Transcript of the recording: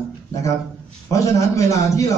นะครับ เพราะฉะนั้นเวลาที่เรา